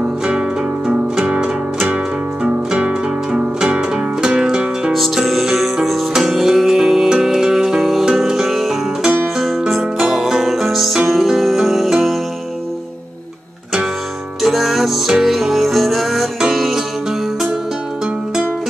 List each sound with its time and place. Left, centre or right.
0.2 s music: centre
4.9 s music: centre
14.4 s music: centre